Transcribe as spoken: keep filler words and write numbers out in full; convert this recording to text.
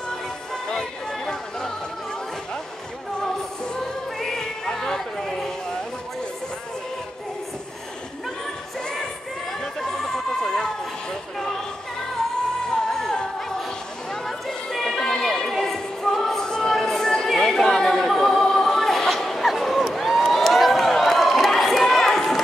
No, iban a mandar a los paramédicos. ¿Ah? Iban a mandar a los paramédicos. Ah, no, pero a esos güeyes. Yo estoy tomando fotos allá como si fuera allá abajo. No, a nadie. Están tomando arriba. Están tomando arriba. No, me hubiera quedado. Gracias.